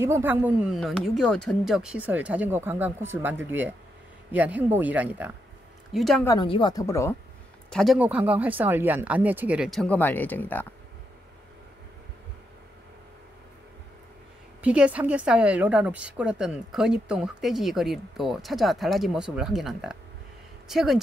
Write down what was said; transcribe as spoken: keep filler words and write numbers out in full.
이번 방문은 육이오 전적 시설 자전거 관광 코스를 만들기 위해 위한 행보 일환이다. 유 장관은 이와 더불어 자전거 관광 활성화를 위한 안내 체계를 점검할 예정이다. 비계 삼겹살 논란 없이 시끄럽던 건입동 흑돼지 거리도 찾아 달라진 모습을 확인한다. 최근